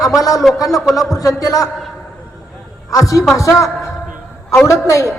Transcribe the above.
आम्हाला लोकांना, कोल्हापूर जनतेला अशी भाषा आवडत नाही.